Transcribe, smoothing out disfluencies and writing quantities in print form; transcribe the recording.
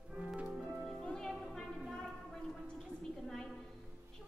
If only I could find a guy for when he went to kiss me goodnight. He